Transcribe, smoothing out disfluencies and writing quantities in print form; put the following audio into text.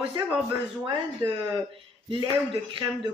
Aussi avoir besoin de lait ou de crème de